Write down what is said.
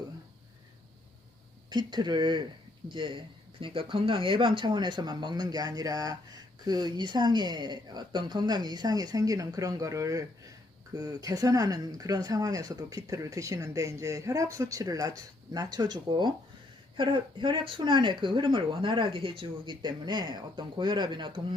비트를 이제 그러니까 건강 예방 차원에서만 먹는 게 아니라 그 이상의 어떤 건강 이상이 생기는 그런 거를 그 개선하는 그런 상황에서도 비트를 드시는데, 이제 혈압 수치를 낮춰주고 혈액 순환의 그 흐름을 원활하게 해주기 때문에 어떤 고혈압이나